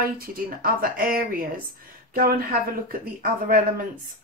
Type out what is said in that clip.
In other areas, go and have a look at the other elements.